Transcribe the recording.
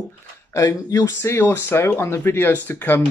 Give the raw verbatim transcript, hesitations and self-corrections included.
Um, you'll see also on the videos to come.